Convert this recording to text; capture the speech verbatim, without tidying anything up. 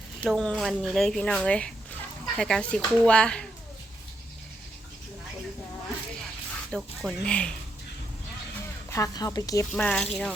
ลงวันนี้เลยพี่น้องเลย ใส่การสีครัว ดกคน พักเข้าไปเก็บมาพี่น้อง